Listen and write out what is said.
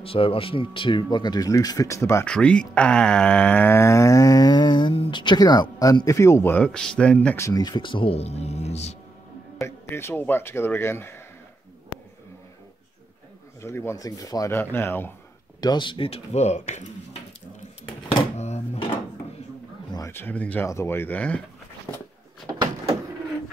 So I just need to, what I'm going to do is loose fit the battery and check it out. And if it all works, then next I need to fix the horns. It's all back together again. There's only one thing to find out now. Does it work? Right, everything's out of the way there.